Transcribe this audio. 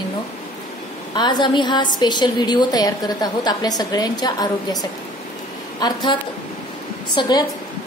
आज आम्ही हा स्पेशल व्हिडिओ तयार करत आहोत आपल्या सगळ्यांच्या आरोग्यासाठी. अर्थात सगळ्यात.